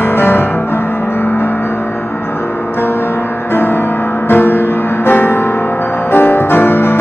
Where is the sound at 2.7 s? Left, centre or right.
Left.